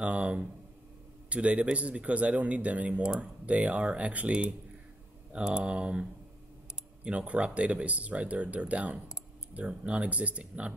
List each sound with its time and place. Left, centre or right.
0.0 s speech: right
7.1 s speech: right